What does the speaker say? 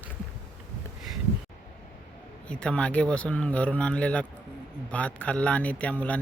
इथं मागे बसून घरून आणलेला भात खाल्ला आणि त्या मुलांनी.